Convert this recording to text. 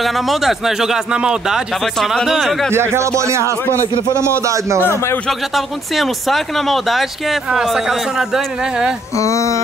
Jogar na maldade, se nós jogássemos na maldade, foi só na Dani. E aquela bolinha raspando aqui não foi na maldade, não, né? Não, mas o jogo já tava acontecendo. O saque na maldade que é foda, né? Sacava só na Dani, né? É.